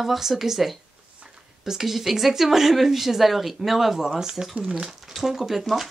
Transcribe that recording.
Voir ce que c'est. Parce que j'ai fait exactement la même chose à Laurie. Mais on va voir, hein, si ça se trouve je me trompe complètement.